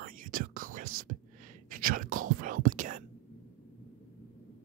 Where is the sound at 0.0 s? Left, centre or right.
Right.